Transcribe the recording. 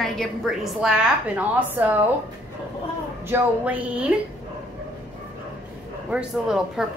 Trying to get in Brittany's lap, and also Jolene. Where's the little purple?